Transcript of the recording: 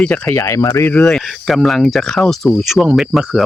ที่จะขยายมาเรื่อยๆกำลังจะเข้าสู่ช่วงเม็ดมะเขือ